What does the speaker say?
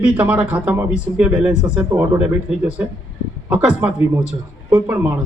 બી તમારા ખાતામાં 20 રૂપિયા બેલેન્સ હશે તો ઓટો ડેબિટ થઈ જશે. અકસ્માત વીમો છે, કોઈ પણ માણસ.